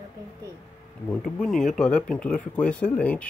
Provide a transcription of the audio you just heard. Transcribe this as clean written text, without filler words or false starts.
Eu pintei. Muito bonito, olha, a pintura ficou excelente.